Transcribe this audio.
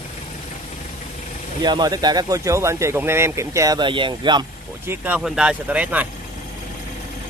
Giờ mời tất cả các cô chú và anh chị cùng em kiểm tra về dàn gầm của chiếc Hyundai Starex này.